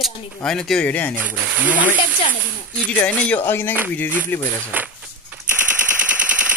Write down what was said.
होइन, त्यो हेर्दै हानेको कुरा। एडिट होइन, यो अघि नै भिडियो रिप्ले भइरहेछ।